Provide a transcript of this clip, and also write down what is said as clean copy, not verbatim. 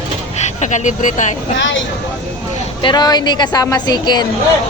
Nakalibre tayo. Pero hindi kasama si Ken.